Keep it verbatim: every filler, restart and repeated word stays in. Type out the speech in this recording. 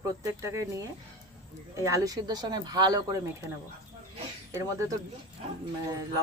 প্রত্যেকটাকে নিয়ে এই আলু সিদ্ধর সঙ্গে ভালো করে মেখে নেব। এর মধ্যে তো।